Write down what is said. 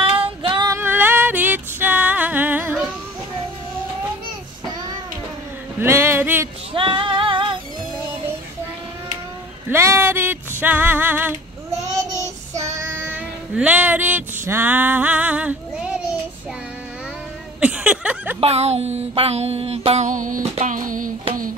I'm gonna let it shine. Let it shine. Let it shine. Let it shine. Let it shine. Let it shine. Let it shine. Boom, boom, boom, boom, boom.